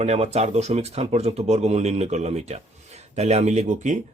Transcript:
মানে আমার 4 দশমিক স্থান পর্যন্ত বর্গমূল নির্ণয় করলাম এটা। তাহলে আমি লিখবো কি?